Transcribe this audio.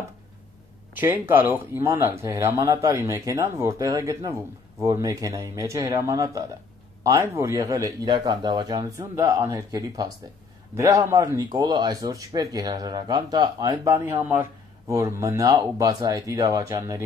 Չէին կարող իմանալ, թե հրամանատարի մեքենան որտեղ է գտնվում, որ մեքենայի մեջ է հրամանատարը։ Այն, որ եղել է իրական դավաճանություն, դա անհերքելի փաստ է։ Դրա համար Նիկոլը այսօր չպետք է հրաժարական տա այն բանի համար, որ մնա ու բացահայտի դավաճանների։